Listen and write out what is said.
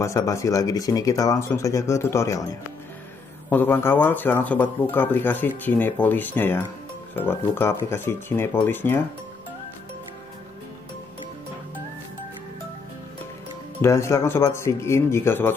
Basa-basi lagi di sini, kita langsung saja ke tutorialnya. Untuk langkah awal, silakan sobat buka aplikasi Cinepolisnya ya. Sobat buka aplikasi Cinepolisnya. Dan silakan sobat sign in jika sobat